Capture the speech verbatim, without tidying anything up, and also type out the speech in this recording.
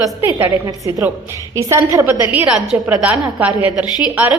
ರಸ್ತೆ ತಡೆ ನಡೆಸಿದರು. ಈ ಸಂದರ್ಭದಲ್ಲಿ ರಾಜ್ಯ ಪ್ರಧಾನ ಕಾರ್ಯದರ್ಶಿ.